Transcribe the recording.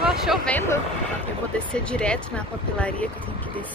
Tá chovendo. Eu vou descer direto na papelaria que eu tenho que descer.